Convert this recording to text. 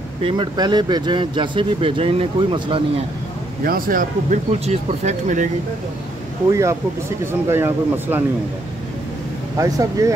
Payment पहले भेजें, जैसे भी भेजें, इन्हें कोई मसला नहीं है। यहाँ से आपको बिल्कुल चीज़ परफेक्ट मिलेगी, कोई आपको किसी किस्म का यहाँ कोई मसला नहीं होगा। भाई साहब ये।